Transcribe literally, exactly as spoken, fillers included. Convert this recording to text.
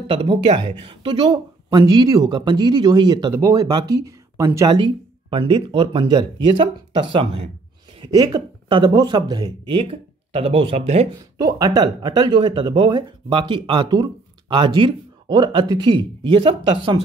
तद्भव क्या है? तो जो पंजीरी होगा, पंजीरी जो है ये तद्भव है, बाकी पंचाली, पंडित और पंजर ये सब तत्सम है। एक तद्भव शब्द है, एक तद्भव शब्द है तो अटल, अटल जो है तद्भव है, बाकी आतुर, आजिर और अतिथि ये सब तत्सम।